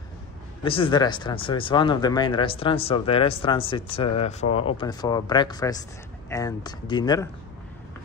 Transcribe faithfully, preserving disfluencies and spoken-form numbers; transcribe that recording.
This is the restaurant. So it's one of the main restaurants. So the restaurants, it's uh, for open for breakfast and dinner.